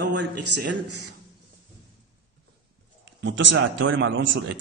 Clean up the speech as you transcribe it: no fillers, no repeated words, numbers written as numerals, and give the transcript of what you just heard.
الأول XL متصل على التوالي مع العنصر.